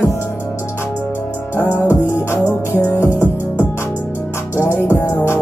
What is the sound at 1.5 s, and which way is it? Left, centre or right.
Music, left.